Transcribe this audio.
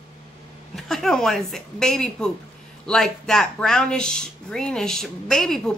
I don't want to say baby poop, like that brownish, greenish baby poop.